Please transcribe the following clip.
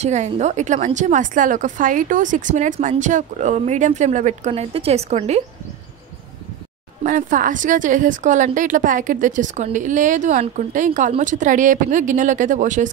మంచిగా అయిందో. ఇట్లా మంచిగా మసలాలి, ఒక 5 to 6 minutes మంచిగా మీడియం ఫ్లేమ్లో పెట్టుకొని అయితే చేసుకోండి. మనం ఫాస్ట్గా చేసేసుకోవాలంటే ఇట్లా ప్యాకెట్ తెచ్చేసుకోండి, లేదు అనుకుంటే ఇంకా ఆల్మోస్ట్ అయితే రెడీ అయిపోయింది. గిన్నెలోకి అయితే పోసేసుకోండి.